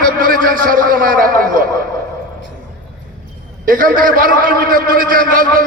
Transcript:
দূরে যান সারদা মায়ের আতঙ্ক। এখান থেকে 12 কিলোমিটার দূরে যান।